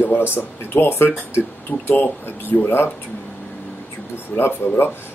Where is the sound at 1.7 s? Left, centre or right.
Left.